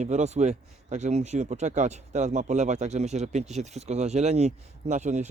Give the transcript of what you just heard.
Nie wyrosły, także musimy poczekać. Teraz ma polewać, także myślę, że pięknie się to wszystko zazieleni. Nasion jeszcze.